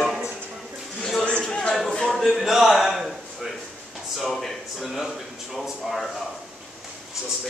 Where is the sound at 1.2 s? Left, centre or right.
Left.